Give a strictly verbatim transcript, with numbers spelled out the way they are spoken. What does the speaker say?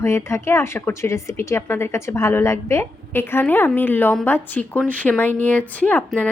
হয়ে থাকে। আশা করছি রেসিপিটি আপনাদের কাছে ভালো লাগবে। এখানে আমি লম্বা চিকন সেমাই নিয়েছি, আপনারা।